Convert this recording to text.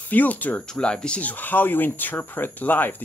filter to life. This is how you interpret life.